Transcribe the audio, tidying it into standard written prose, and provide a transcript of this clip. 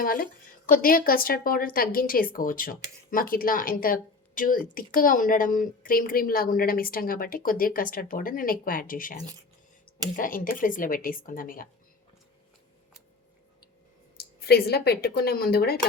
వాళ్ళు కొద్దిగా custard powder తగ్గించేసుకోవచ్చు. మాకు ఇట్లా ఇంత తిక్కగా ఉండడం, క్రీమ్ క్రీమ్ లాగా ఉండడం ఇష్టం కాబట్టి కొద్దిగా కస్టర్డ్ పౌడర్ నేను ఎక్కువ యాడ్ చేశాను. ఇంకా ఇంతే ఫ్రిడ్జ్లో పెట్టేసుకుందాం. ఇక ఫ్రిడ్జ్లో పెట్టుకునే ముందు కూడా ఇట్లా.